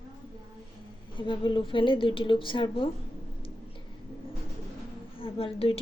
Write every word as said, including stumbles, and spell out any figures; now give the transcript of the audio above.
এভাবে লুপ এনে দুইটি লুপ ছাড়বো, আবার দুইটি।